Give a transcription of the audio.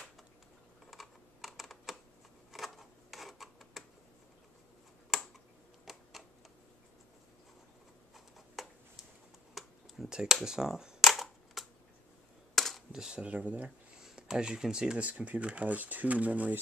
And take this off. Just set it over there. As you can see, this computer has two memory